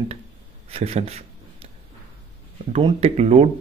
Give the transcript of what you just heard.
Sessions. Don't take load.